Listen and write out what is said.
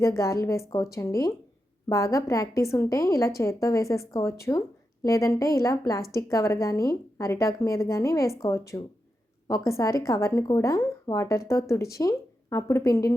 గారెలు వేసుకోవచ్చండి. బాగా ప్రాక్టీస్ ఉంటే ఇలా చేత్తో వేసేసుకోవచ్చు, లేదంటే ఇలా ప్లాస్టిక్ కవర్ కానీ అరిటాకు మీద కానీ వేసుకోవచ్చు. ఒకసారి కవర్ని కూడా వాటర్తో తుడిచి అప్పుడు పిండిని.